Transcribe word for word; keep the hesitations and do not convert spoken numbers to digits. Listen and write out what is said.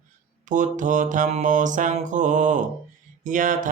พุทโธธัมโมสังโฆ ยะถ